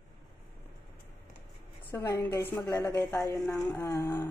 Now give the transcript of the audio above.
So ngayon guys, maglalagay tayo ng